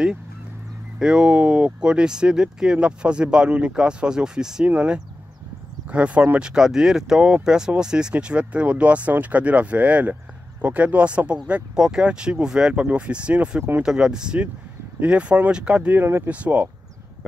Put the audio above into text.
Eu acordei cedo aí porque não dá pra fazer barulho em casa, fazer oficina, né? Reforma de cadeira. Então eu peço a vocês, quem tiver doação de cadeira velha, qualquer doação para qualquer artigo velho para minha oficina, eu fico muito agradecido. E reforma de cadeira, né, pessoal?